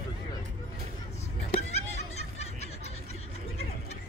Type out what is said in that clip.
For sure. Yeah.